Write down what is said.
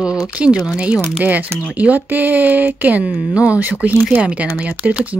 近所のね、イオンで、その岩手県の食品フェアみたいなのやってる時。